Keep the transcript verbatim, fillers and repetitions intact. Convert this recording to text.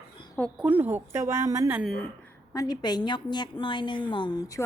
หกคูณหกแต่ว่ามันอันมันอีไปยอกแยกหน้อยนึงหม่องช่วง